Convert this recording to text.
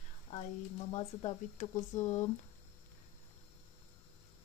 Ay maması da bitti kuzum.